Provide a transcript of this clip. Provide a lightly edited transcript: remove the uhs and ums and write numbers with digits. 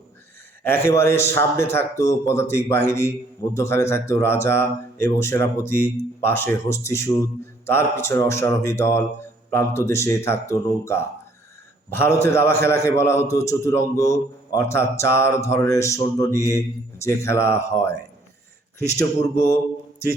একেবারে সামনে থাকতো পদাতিক বাহিনী, মধ্যখানে থাকতো রাজা এবং সেনাপতি, পাশে হস্তিসুত, তার পিছনে অশ্বারোহী দল, প্রান্ত দেশে থাকতো নৌকা। ভারতে দাবা খেলাকে বলা হতো চতুরঙ্গ, অর্থাৎ চার ধরনের সৈন্য নিয়ে যে খেলা হয়। খ্রিস্টপূর্ব।